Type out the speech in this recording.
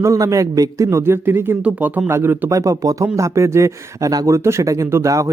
নামে এক ব্যক্তি নদিয়ার, তিনি কিন্তু প্রথম নাগরিকত্ব পায় বা প্রথম ধাপে যে নাগরিকত্ব সেটা কিন্তু দেওয়া।